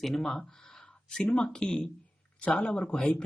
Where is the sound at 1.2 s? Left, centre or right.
Left.